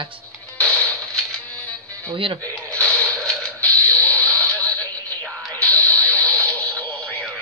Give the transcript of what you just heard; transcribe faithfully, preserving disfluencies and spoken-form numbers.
Oh, we hit him.